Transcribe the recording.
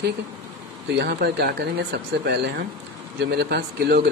ठीक है, तो यहाँ पर क्या करेंगे, सबसे पहले हम जो मेरे पास किलोग्राम।